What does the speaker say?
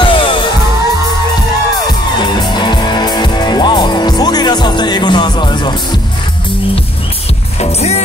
Wow, so geht das auf der Ego-Nase also.